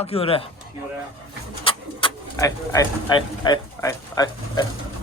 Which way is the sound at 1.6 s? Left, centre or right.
Centre.